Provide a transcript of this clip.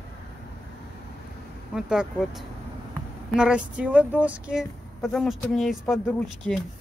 Вот так вот нарастила доски, потому что мне из-под ручки.